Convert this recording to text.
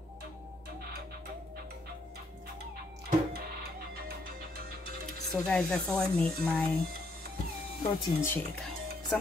So guys, that's how I make my protein shake.